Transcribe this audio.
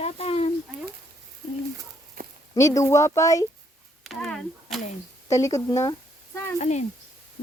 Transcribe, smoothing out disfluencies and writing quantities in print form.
Tatan. Ayun. Ni duwa pay. Saan? Alin? Talikod na. Saan? Alin?